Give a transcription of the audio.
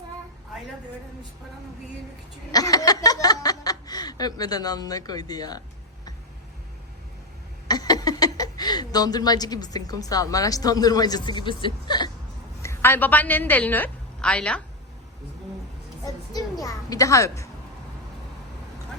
Ayla da öğrenmiş paranın büyüğünü küçüğünü. Öpmeden alnına koydu ya. Dondurmacı gibisin Kumsal. Maraş dondurmacısı gibisin. Hani babaannenin de elini öp Ayla. Öptüm ya. Bir daha öp.